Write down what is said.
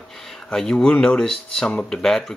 You will notice some of the bad.